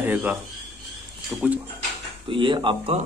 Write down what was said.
रहेगा। तो ये आपका।